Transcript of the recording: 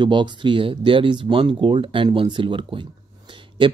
जो box 3 है, there is one gold and one silver coin. A.